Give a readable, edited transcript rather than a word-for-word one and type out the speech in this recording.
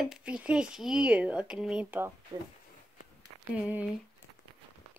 Because you are going to be in bathroom.